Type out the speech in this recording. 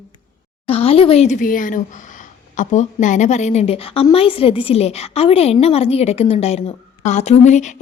കാല് വഴുതി വീഴാനോ? അപ്പോൾ നയന പറയുന്നുണ്ട്, അമ്മായി ശ്രദ്ധിച്ചില്ലേ, അവിടെ എണ്ണ മറിഞ്ഞു കിടക്കുന്നുണ്ടായിരുന്നു ബാത്റൂമിൽ.